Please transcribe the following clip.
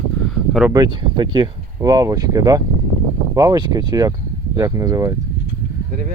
Робить такі лавочки, да? Лавочки чи як? Як називається?